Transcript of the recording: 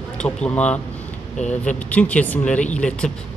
Topluma ve bütün kesimlere iletip.